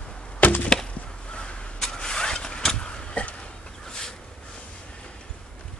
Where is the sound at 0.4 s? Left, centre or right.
Left.